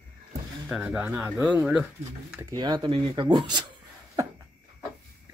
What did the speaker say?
Tenagana ageng aduh. Teu kieu teh minggu kagusur.